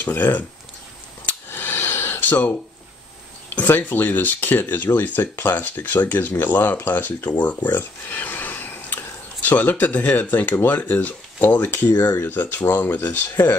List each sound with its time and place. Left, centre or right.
0.0 s speech: left
1.2 s a sound: left
3.6 s speech: left